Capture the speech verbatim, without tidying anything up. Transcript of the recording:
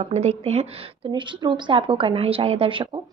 सपने देखते हैं, तो निश्चित रूप से आपको करना ही चाहिए दर्शकों।